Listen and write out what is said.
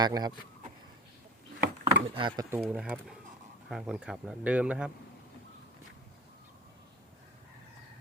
อาร์คนะครับ เป็นอาร์คประตูนะครับ ข้างคนขับนะเดิมนะครับ